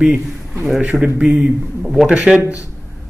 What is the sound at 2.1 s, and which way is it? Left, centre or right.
Speech, centre.